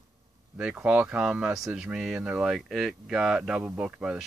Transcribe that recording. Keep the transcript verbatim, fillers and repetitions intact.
They Qualcomm messaged me and they're like, it got double booked by the